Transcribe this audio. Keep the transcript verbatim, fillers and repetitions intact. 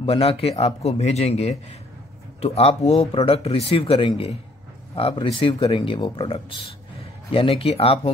बना के आपको भेजेंगे तो आप वो प्रोडक्ट रिसीव करेंगे, आप रिसीव करेंगे वो प्रोडक्ट्स, यानी कि आप हो।